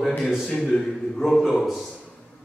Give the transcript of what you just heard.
Then he has seen the grottos.